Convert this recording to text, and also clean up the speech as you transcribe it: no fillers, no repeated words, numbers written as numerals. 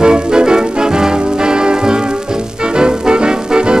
(no speech)